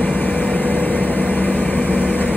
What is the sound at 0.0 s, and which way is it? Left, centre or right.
Vehicle, left.